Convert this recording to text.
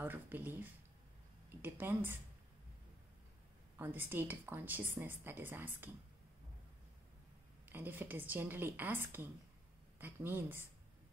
Out of belief? It depends on the state of consciousness that is asking. And if it is generally asking, that means